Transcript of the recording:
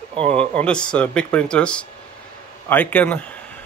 On this big printers, I can